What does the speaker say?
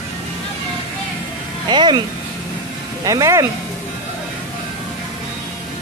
M! M! M!